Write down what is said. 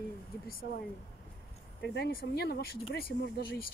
Депрессования. Тогда, несомненно, ваша депрессия может даже.